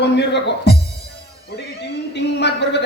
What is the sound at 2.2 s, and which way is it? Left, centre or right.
Speech, left.